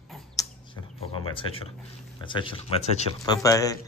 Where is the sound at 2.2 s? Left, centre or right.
Centre.